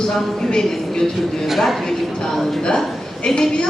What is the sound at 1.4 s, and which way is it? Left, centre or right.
Speech, centre.